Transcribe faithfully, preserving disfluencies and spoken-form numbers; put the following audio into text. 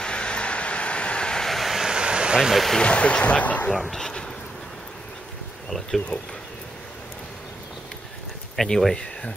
I might be in fridge magnet land. Well, I do hope. Anyway,